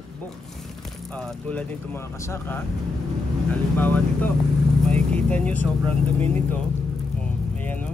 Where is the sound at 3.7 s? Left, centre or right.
Centre.